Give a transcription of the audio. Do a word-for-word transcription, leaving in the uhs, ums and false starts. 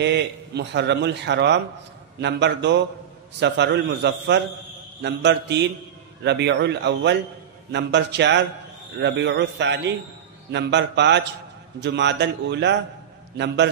है मुहर्रमुल हराम, नंबर दो सफ़रुल मुज़फ़्फ़र, नंबर तीन रबीउल अव्वल, नंबर चार रबीउल सानी, नंबर पाँच जुमादल ऊला, नंबर।